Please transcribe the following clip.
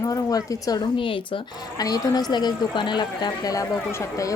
वरती चढून यायचं आणि इथूनच लगेच दुकानं लागतं आपल्याला, बघू शकता.